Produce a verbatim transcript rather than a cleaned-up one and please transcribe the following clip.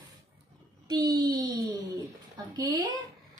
Teeth. Okay.